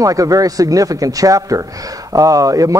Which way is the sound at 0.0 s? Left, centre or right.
Right.